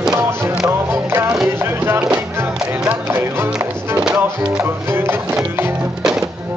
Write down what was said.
Penche dans mon carré, je jardine, et la terre reste blanche comme une ursuline.